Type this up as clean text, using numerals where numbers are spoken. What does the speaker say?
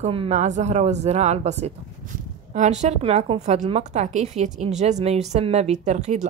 مع زهرة والزراعة البسيطة. غنشارك معكم في هذا المقطع كيفية إنجاز ما يسمى بالترقيد.